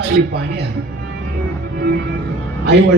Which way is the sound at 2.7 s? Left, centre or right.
Right.